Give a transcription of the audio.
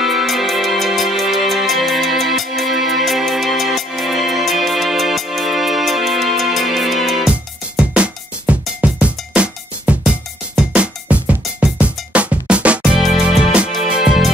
(no speech)